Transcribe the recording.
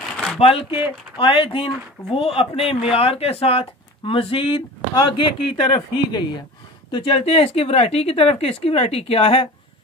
बल्कि आए दिन वो अपने मेयार के साथ मज़ीद आगे की तरफ ही गई है। तो चलते हैं इसकी वैरायटी की तरफ कि इसकी वैरायटी क्या है।